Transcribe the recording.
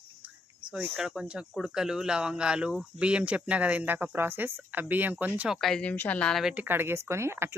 So ఇక్కడ కొంచెం కుడకలు, లవంగాలు, బియ్యం చెప్పినా కదా ఇందాక ప్రాసెస్. ఆ బియ్యం కొంచెం ఒక 5 నిమిషాలు నానబెట్టి కడిగేసుకొని అట్లా.